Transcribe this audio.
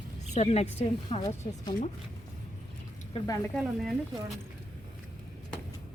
సరే, next time harvest చేసుకుందాం. ఇక్కడ బెండకాయలు ఉన్నాయండి, చూడండి.